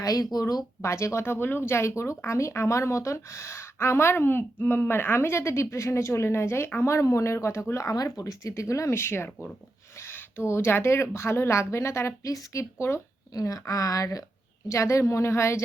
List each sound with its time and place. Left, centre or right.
0.0 s speech: left
0.8 s speech: left